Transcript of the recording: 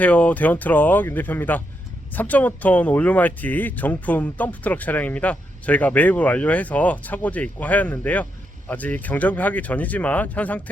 안녕하세요. 대원트럭 윤 대표입니다. 3.5톤 올뉴마이티 정품 덤프트럭 차량입니다. 저희가 매입을 완료해서 차고지에 입고하였는데요. 아직 경정비 하기 전이지만 현 상태.